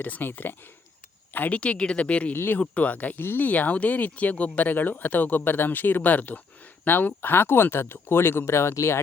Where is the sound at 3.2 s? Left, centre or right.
Left.